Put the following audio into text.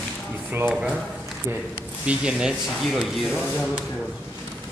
Η φλόγα και πήγαινε έτσι γύρω-γύρω.